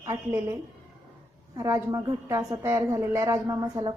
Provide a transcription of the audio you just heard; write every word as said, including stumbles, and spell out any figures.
आटलेले. राजमा घट्ट असा तयार झालेला आहे. राजमा मसाला.